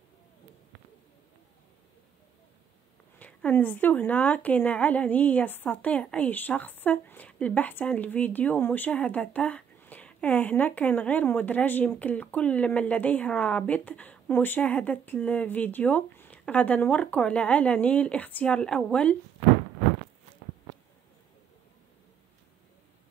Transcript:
ننزلو هنا كاين علني، يستطيع اي شخص البحث عن الفيديو ومشاهدته. هنا كاين غير مدرج، يمكن لكل من لديه رابط مشاهدة الفيديو. غادا نوركو على علني الاختيار الأول.